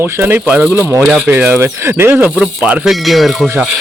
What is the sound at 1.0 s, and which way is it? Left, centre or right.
Speech, centre.